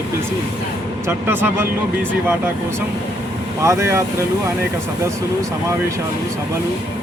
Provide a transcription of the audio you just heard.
చెప్పేసి చట్టసభల్లో బీసీ వాటా కోసం పాదయాత్రలు, అనేక సదస్సులు, సమావేశాలు, సభలు.